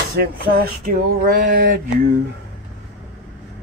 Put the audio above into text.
Since I still ride you.